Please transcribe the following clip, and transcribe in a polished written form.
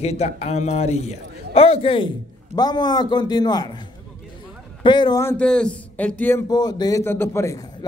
Tarjeta amarilla. Ok, vamos a continuar. Pero antes, el tiempo de estas dos parejas.